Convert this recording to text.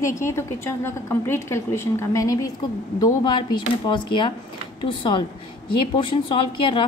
देखें तो Kirchhoff law का कंप्लीट कैलकुलेशन का मैंने भी इसको दो बार बीच में पॉज किया टू सॉल्व। ये पोर्शन सॉल्व किया।